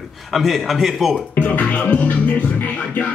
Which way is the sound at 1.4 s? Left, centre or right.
Left.